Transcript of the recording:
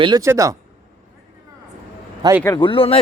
వెళ్ళొచ్చేద్దాం. ఇక్కడ గుళ్ళు ఉన్నాయి.